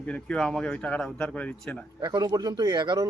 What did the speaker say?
কিন্তু কেউ আমাকে ওই টাকাটা উদ্ধার করে দিচ্ছে না। এখনো পর্যন্ত এই 11।